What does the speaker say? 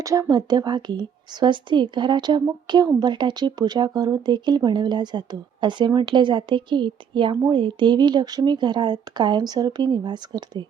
मध्यभागी स्वस्तिक घराच्या मुख्य उंबरठ्याची पूजा करून देखील बनवला जातो. असे म्हटले जाते की यामुळे देवी लक्ष्मी घरात कायमस्वरूपी निवास करते.